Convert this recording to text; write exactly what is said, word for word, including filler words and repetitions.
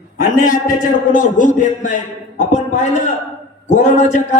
अन्याय अत्याचार कोणावर होऊ देत नाही. आपण पाहिलं कोरोनाच्या काळात.